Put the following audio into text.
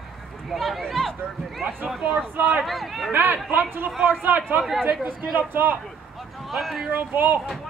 Watch the far side. Matt, bump to the far side. Tucker, take this kid up top. Tucker, your own ball.